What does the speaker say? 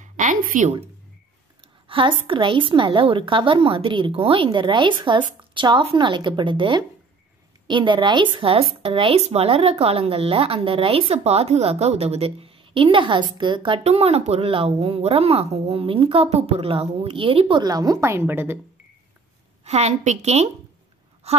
And fuel. Husk rice மேலே ஒரு cover மாதிரி இருக்கும். இந்த ரைஸ் ஹஸ்க் சாஃப்னு அழைக்கப்படுது. இந்த rice husk rice வளர்ற காலங்களில் அந்த ரைஸை பாதுகாக்க உதவுது. இந்த ஹஸ்க்கு கட்டுமான பொருளாகவும் உரமாகவும் மின்காப்பு பொருளாகவும் எரிபொருளாகவும் பயன்படுது. Hand picking.